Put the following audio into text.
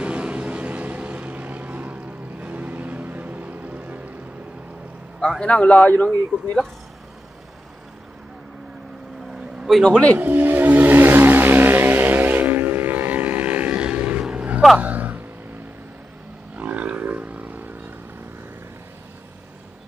Tangina, ang layo ng ikot nila. Uy, nahuli. Pa.